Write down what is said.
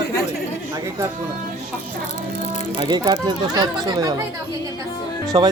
আগে কাটবো না, আগে কাটলে তো সব চলে গেল। সবাই।